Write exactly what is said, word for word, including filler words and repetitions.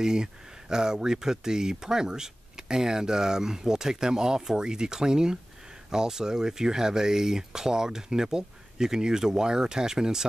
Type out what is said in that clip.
The, uh, where you put the primers, and um, we'll take them off for easy cleaning. Also, if you have a clogged nipple, you can use the wire attachment inside.